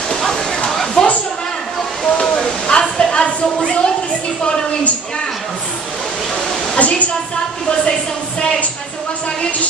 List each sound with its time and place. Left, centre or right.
0.3 s waterfall: centre
1.0 s a sound: centre
6.8 s a woman's voice: left